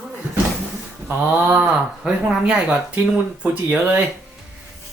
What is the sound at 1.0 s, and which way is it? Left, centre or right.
A man's voice, centre.